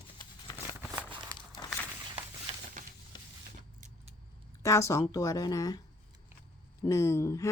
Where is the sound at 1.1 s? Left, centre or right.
Centre.